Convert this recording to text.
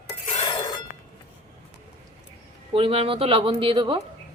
পরিমাণ মতো লবণ দিয়ে দেবো।